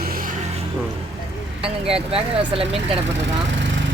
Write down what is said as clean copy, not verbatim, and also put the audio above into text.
நாங்கள் இங்கே வேங்கை வாசலில் மீன் கடை போட்டிருக்கோம்.